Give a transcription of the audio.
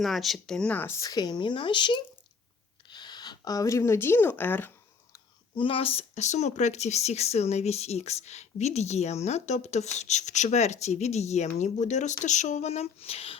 Позначити на схемі нашій в рівнодійну R. У нас сума проєктів всіх сил на вісь Х від'ємна, тобто в чверті від'ємній буде розташована.